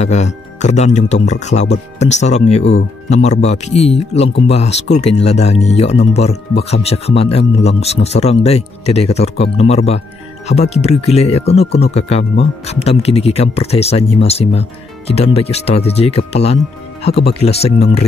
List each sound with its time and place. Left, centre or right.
0.0 s speech: left
17.0 s speech: left
17.4 s speech: left